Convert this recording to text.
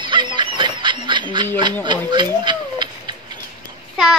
Hindi yan yung order. So,